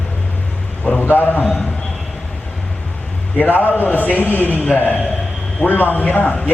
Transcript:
ஒரு உதாரணம், ஏதாவது ஒரு செய்தியை நீங்க உள்வாங்கினா.